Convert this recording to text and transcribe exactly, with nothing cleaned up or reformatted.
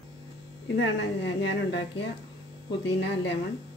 ഇതാണ് ഞാനുണ്ടാക്കിയ പുതിന ലെമൺ.